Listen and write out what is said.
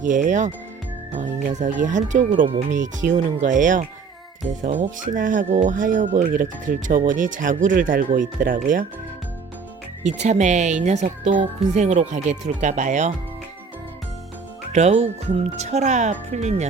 녀석이에요. 이 녀석이 한쪽으로 몸이 기우는 거예요. 그래서 혹시나 하고 하엽을 이렇게 들춰보니 자구를 달고 있더라고요. 이참에 이 녀석도 군생으로 가게 둘까 봐요. 러우 금철화 풀린.